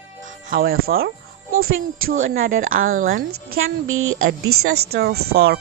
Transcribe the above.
However, moving to another island can be a disaster for